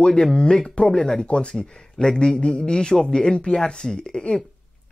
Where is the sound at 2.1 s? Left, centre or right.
Left.